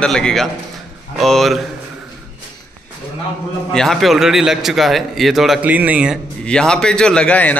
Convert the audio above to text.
लगेगा। और यहाँ पे ऑलरेडी लग चुका है, ये थोड़ा क्लीन नहीं है। यहाँ पे जो लगा है ना।